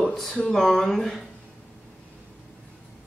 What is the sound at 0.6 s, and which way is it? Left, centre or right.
Speech, centre.